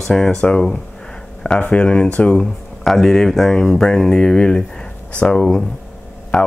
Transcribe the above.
Saying? So I feel in it too. I did everything Brandon did, really. So I